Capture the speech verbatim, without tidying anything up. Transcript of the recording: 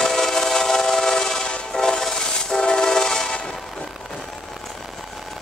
(no speech)